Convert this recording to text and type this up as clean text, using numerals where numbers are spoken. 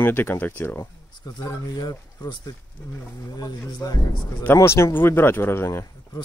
Ты контактировал? С которыми я просто, ну, я не знаю, как сказать. Да можешь не выбирать выражение.